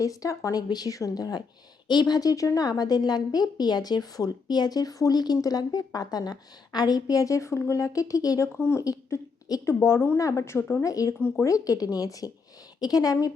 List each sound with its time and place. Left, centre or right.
0.0 s speech: left
0.7 s a woman's voice: left
0.9 s speech: left
1.9 s a woman's voice: left
8.5 s speech: left
10.2 s speech: left
10.8 s speech: left